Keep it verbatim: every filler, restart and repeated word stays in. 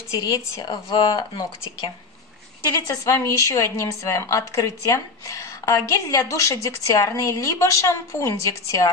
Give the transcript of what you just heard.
Втереть в ногтики. Делиться с вами еще одним своим открытием. Гель для душа дегтярный, либо шампунь дегтярный.